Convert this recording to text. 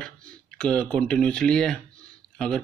Continuously है। अगर।